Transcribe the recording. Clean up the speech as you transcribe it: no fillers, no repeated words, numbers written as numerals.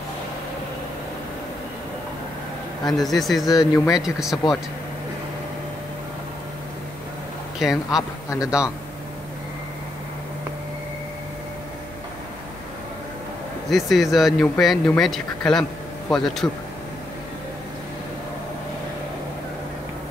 And this is a pneumatic support. Can up and down. This is a pneumatic clamp for the tube.